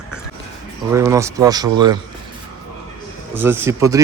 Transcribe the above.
Ви у нас спрашивали за ці.